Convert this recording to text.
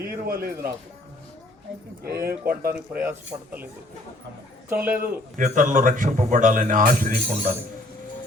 బీరువా లేదు నాకు, ఏం కొనడానికి ప్రయాసపడతలేదు, ఇష్టం లేదు. ఇతరులు రక్షింపబడాలని ఆశ నీకు ఉండాలి.